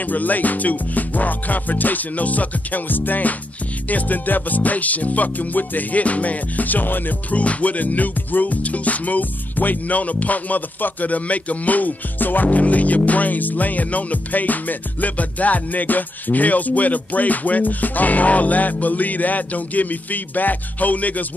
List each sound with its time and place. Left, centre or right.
0.0 s music: left